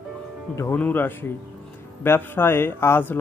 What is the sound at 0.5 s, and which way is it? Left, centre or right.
Speech, left.